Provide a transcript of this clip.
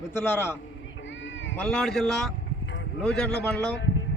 మిత్రులారా, పల్నాడు జిల్లా నూజెండ్ల మండలం